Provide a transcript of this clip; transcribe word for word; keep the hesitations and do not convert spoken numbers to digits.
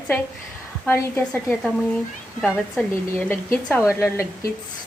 आहे आणि त्यासाठी आता मी गावात चाललेली आहे. लगेच आवरलं, लगेच.